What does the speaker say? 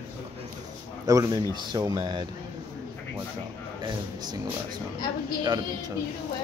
That would have made me so mad. Wiped out every single last one. That would have been tough.